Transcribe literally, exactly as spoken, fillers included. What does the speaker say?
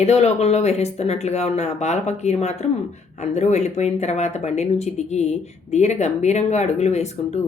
ఏదో లోకంలో విహరిస్తున్నట్లుగా ఉన్న బాలపకీరు మాత్రం అందరూ వెళ్ళిపోయిన తర్వాత బండి నుంచి దిగి ధీర గంభీరంగా అడుగులు వేసుకుంటూ.